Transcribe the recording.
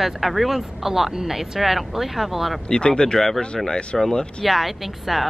Because everyone's a lot nicer. I don't really have a lot of You think the drivers are nicer on Lyft? Yeah, I think so.